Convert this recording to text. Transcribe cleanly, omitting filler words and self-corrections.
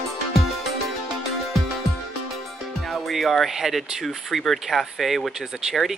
Now we are headed to Freebird Cafe, which is a charity